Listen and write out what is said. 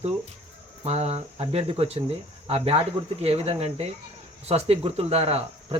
మా అభ్యర్థికి వచ్చింది. ఆ బ్యాట్ గుర్తుకి ఏ విధంగా అంటే స్వస్తిక్ గుర్తుల ద్వారా.